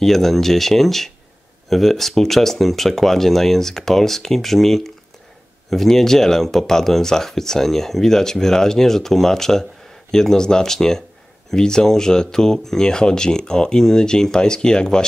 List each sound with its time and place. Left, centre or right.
0.0 s speech: centre